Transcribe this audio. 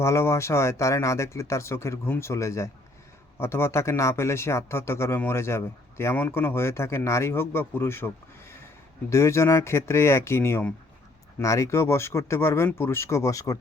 ভালোবাসা হয়, তারে না দেখলে তার চোখের ঘুম চলে যায়, অথবা তাকে না পেলে সে আত্মহত্যা করবে, মরে যাবে। তো এমন কোনো হয়ে থাকে, নারী হোক বা পুরুষ হোক, দুইজনের ক্ষেত্রেই একই নিয়ম। নারীকেও বশ করতে পারবেন, পুরুষকেও বশ করতে।